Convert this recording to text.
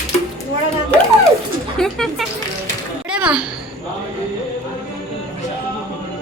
ನೋಡಮ್ಮ.